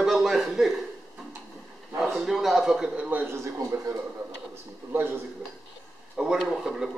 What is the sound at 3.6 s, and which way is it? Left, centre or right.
Speech, right.